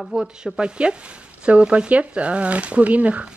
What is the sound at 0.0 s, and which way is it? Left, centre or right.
Speech, centre.